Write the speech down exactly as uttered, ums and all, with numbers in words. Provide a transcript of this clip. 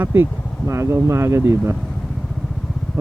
Traffic. Umaga-umaga, di ba?